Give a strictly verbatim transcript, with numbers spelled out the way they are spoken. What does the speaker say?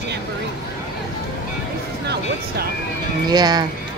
Jamboree. This is not Woodstock. Yeah.